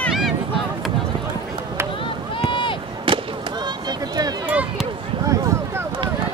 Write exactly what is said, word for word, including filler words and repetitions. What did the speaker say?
Second chance, go. Nice.